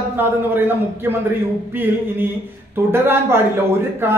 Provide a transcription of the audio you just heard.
എന്ന് പറയുന്ന മുഖ്യമന്ത്രി UP-യിൽ ഇനി തുടരാൻ പാടില്ല. ഒരു